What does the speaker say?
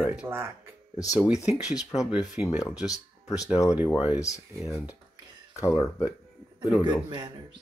Right. Black. And so we think she's probably a female, just personality-wise and color, but we don't know. Good manners.